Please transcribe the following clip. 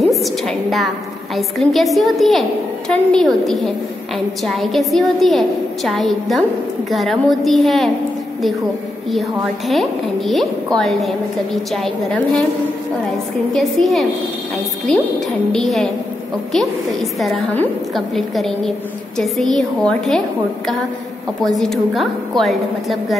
Means ठंडा। Ice cream कैसी होती है? ठंडी होती है। एंड चाय कैसी होती है? चाय एकदम गर्म होती है। देखो ये हॉट है एंड ये कोल्ड है, मतलब ये चाय गर्म है और आइसक्रीम कैसी है? आइसक्रीम ठंडी है। ओके, तो इस तरह हम कंप्लीट करेंगे। जैसे ये हॉट है, हॉट का अपोजिट होगा कोल्ड, मतलब गर्म।